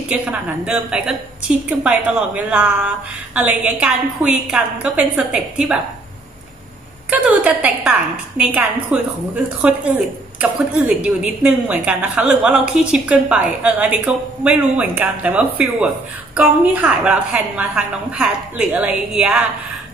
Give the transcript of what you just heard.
กันขนาดนั้นเดินไปก็ชิดกันไปตลอดเวลาอะไรเงี้ยการคุยกันก็เป็น step ที่แบบ ก็ดูจะแตกต่างในการคุยของคนอื่นกับคนอื่นอยู่นิดนึงเหมือนกันนะคะ หรือว่าเราขี้ ship เกินไปเอออันนี้ก็ไม่รู้เหมือนกันแต่ว่า feel แบบกล้องที่ถ่ายเวลา pan มาทางน้องแพทหรืออะไรอย่างเงี้ย